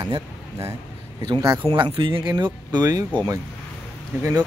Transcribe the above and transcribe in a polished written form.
Nhất. Đấy. Thì chúng ta không lãng phí những cái nước tưới của mình, những cái nước.